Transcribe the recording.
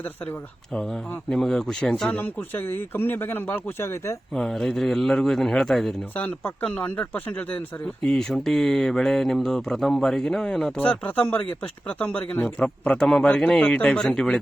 ಇದ್ದಾರೆ ಸರ್ ಇವಾಗ. ಹೌದಾ? ನಿಮಗೆ ಖುಷಿ ಅನ್ಸಿದೆ? ಸರ್, ನಮ್ಗೆ ಖುಷಿ ಆಗಿದೆ. ಈ ಕಂಪ್ನಿ ಬಗ್ಗೆ ನಮ್ಗೆ ಭಾಳ ಖುಷಿ ಆಗೈತೆ. ರೈತರಿಗೆ ಎಲ್ಲರಿಗೂ ಇದನ್ನ ಹೇಳ್ತಾ ಇದ್ದೀರಿ ನೀವು? ಸರ್, ಪಕ್ಕ 100% ಹೇಳ್ತಾ ಇದ್ದೀನಿ ಸರ್ ಇವಾಗ. ಈ ಶುಂಠಿ ಬೆಳೆ ನಿಮ್ದು ಪ್ರಥಮ ಬಾರಿಗೆನೋ ಏನೋ ಅಥವಾ? ಸರ್, ಪ್ರಥಮ ಬಾರಿಗೆ, ಫಸ್ಟ್ ಪ್ರಥಮ ಬಾರಿಗೆ. ನೀವು ಪ್ರಥಮ ಬಾರಿಗೆನೇ ಈ ಟೈಪ್ ಶುಂಠಿ ಬೆಳೀತಾ.